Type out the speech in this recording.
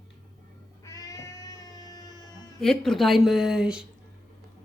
Evet, buradaymış.